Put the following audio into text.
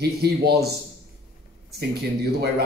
He was thinking the other way around.